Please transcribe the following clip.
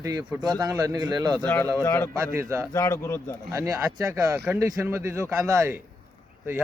फुटवा चांगला निघलेला होता त्याला वरचा पातीचा. जाड ग्रोथ झाला. आणि आजच्या कंडिशनमध्ये जो कांदा आहे तर.